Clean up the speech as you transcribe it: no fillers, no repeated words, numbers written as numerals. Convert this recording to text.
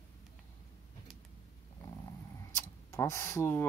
パスワ